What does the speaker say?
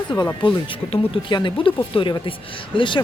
Показувала поличку, тому тут я не буду повторюватись. Лише